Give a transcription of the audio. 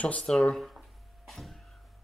Toaster.